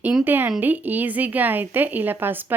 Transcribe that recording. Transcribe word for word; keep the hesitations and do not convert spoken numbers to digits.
ఇంతే అండి, ఈజీగా అయితే ఇలా పసుపు.